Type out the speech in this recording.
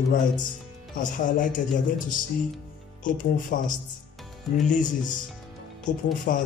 Right, as highlighted, you are going to see OpenFast releases, OpenFast.